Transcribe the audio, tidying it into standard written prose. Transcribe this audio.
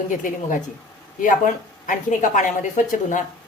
घेतलेली मुगाची ही आपण आणखीन एका पाण्यामध्ये स्वच्छ धुणार.